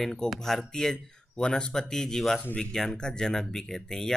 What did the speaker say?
इनको भारतीय वनस्पति जीवाश्म विज्ञान का जनक भी कहते हैं। या।